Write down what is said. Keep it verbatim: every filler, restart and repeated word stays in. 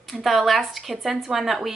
The last KidScents one that we